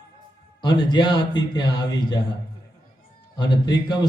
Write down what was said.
અને જ્યાં હતી ત્યાં આવી જા. અને ત્રિકમ.